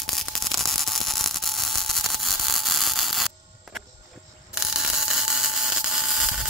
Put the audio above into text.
(no speech)